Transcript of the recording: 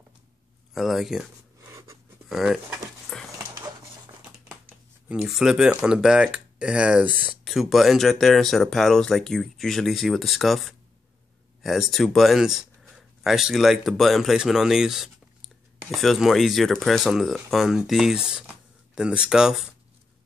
I like it. Alright. When you flip it on the back, it has two buttons right there instead of paddles like you usually see with the Scuf. It has two buttons. I actually like the button placement on these. It feels more easier to press on these than the Scuf.